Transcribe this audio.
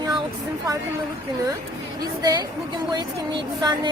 Otizm Farkındalık Günü. Biz de bugün bu etkinliği düzenleyen